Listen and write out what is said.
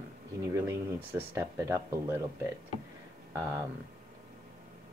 He really needs to step it up a little bit.